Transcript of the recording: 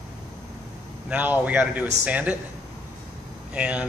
Now all we got to do is sand it and